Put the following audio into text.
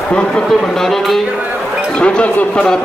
पुष्पति भंडारी की सूचक के ऊपर आप।